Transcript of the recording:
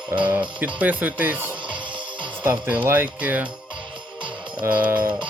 Підписуйтесь, ставте лайки.